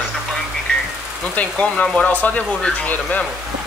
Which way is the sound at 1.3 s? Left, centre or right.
Centre.